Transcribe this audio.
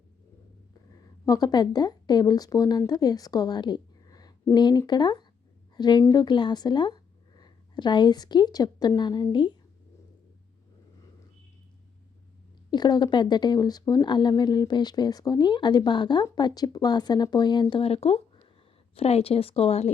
ఒక పెద్ద table spoon అంత వేసుకోవాలి. నేను ఇక్కడ 2 గ్లాసుల రైస్కి చెప్తున్నానండి. ఇక్కడ ఒక పెద్ద టేబుల్ స్పూన్ అల్లం వెల్లుల్లి పేస్ట్ వేసుకొని అది బాగా పచ్చి వాసన పోయేంత వరకు ఫ్రై చేసుకోవాలి.